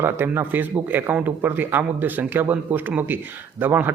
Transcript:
તેમના Facebook account ઉપરથી આ મુદ્દે સંખ્યાબંધ પોસ્ટ મૂકી દબાણ.